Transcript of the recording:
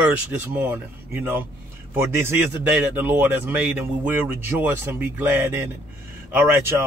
This morning, you know, for this is the day that the Lord has made, and we will rejoice and be glad in it. All right, y'all.